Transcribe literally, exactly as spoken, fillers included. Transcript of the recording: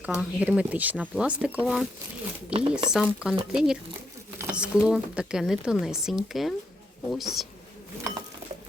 Герметична пластикова. І сам контейнер, скло таке не тонесеньке. Ось.